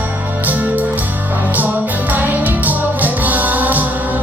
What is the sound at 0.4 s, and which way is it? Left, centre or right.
Music, right.